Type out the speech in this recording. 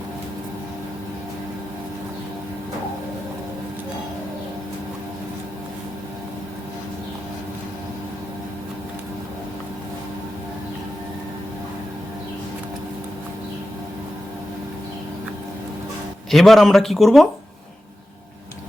এবার আমরা কি করব?